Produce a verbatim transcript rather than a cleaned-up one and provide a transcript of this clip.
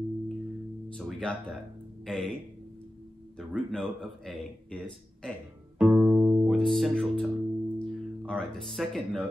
So we got that. A, the root note of A is A, or the central tone. All right, the second note.